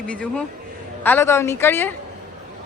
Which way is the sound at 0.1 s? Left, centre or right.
Centre.